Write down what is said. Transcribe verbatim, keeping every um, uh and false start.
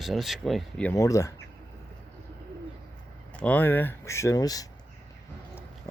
Çıkmayın. Yem orada. Vay be, kuşlarımız.